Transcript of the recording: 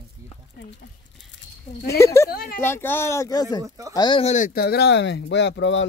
La cara que hace. A ver, Joleta, grábame. Voy a probarlo.